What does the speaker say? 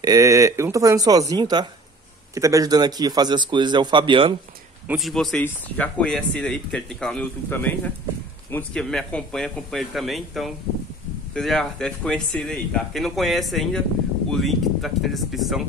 Eu não tô fazendo sozinho, tá? Quem tá me ajudando aqui a fazer as coisas é o Fabiano. Muitos de vocês já conhecem ele aí, porque ele tem canal no YouTube também, né? Muitos que me acompanham, acompanham ele também, então vocês já devem conhecer ele aí, tá? Quem não conhece ainda, o link tá aqui na descrição.